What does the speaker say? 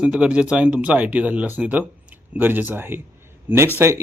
इथं गरजेचं आहे आणि तुमचं ITI झालेलं असणं इथं गरजेचं आहे. नेक्स्ट आहे.